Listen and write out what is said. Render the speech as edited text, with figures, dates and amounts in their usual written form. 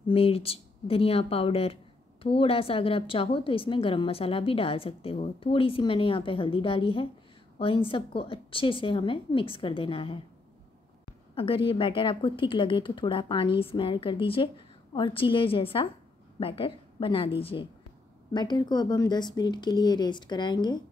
मिर्च, धनिया पाउडर, थोड़ा सा अगर आप चाहो तो इसमें गरम मसाला भी डाल सकते हो। थोड़ी सी मैंने यहाँ पे हल्दी डाली है और इन सबको अच्छे से हमें मिक्स कर देना है। अगर ये बैटर आपको थिक लगे तो थोड़ा पानी इसमें ऐड कर दीजिए और चीले जैसा बैटर बना दीजिए। बैटर को अब हम 10 मिनट के लिए रेस्ट कराएंगे।